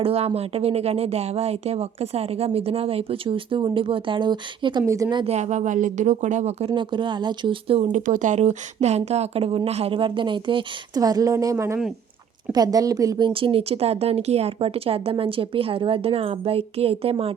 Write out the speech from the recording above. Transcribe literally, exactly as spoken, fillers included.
ఆ మాట వినగానే దేవ అయితే ఒక్కసారిగా మిథున వైపు చూస్తూ ఉండిపోతాడు. ఇక మిథున దేవ వాళ్ళిద్దరూ కూడా ఒకరినొకరు అలా చూస్తూ ఉండిపోతారు. దాంతో అక్కడ ఉన్న హరివర్ధన్ అయితే త్వరలోనే మనం పెద్దల్ని పిలిపించి నిశ్చితార్థానికి ఏర్పాటు చేద్దామని చెప్పి హరివర్ధన్ ఆ అబ్బాయికి అయితే మాట.